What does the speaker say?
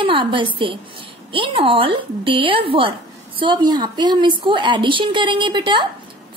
Marbles थे। In all there were, सो अब यहाँ पे हम इसको एडिशन करेंगे बेटा।